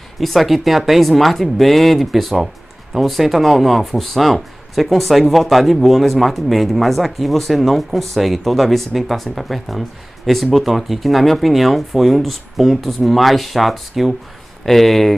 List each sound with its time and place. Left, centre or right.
0.2 s speech: centre